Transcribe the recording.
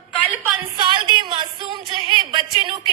کل 5 سال دے معصوم جیہے بچے نوں۔